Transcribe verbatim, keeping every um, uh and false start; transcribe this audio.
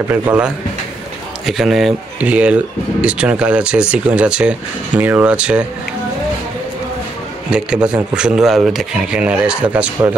টাইপের গলা, এখানে রিয়েল স্টোনের কাজ আছে, সিকোয়েন্স আছে, মিরর আছে, দেখতে পাচ্ছেন খুব সুন্দর। আর দেখেন এখানে রেস্টের কাজ করে।